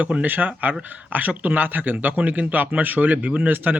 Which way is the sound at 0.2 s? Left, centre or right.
Right.